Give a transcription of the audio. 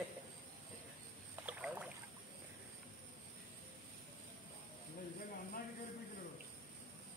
ഇതങ്ങ് അണ്ണാക്കി കയറി പിടിക്കലോ.